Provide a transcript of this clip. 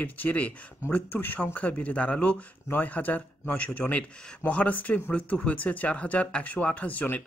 জেরে মৃত্যুর সংখ্যা বেড়ে দাঁড়ালো ৯,৯০০ জনের। মহারাষ্ট্রে মৃত্যু হয়েছে ৪,১২৮ জনের।